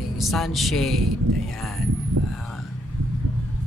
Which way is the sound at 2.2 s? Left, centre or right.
Right.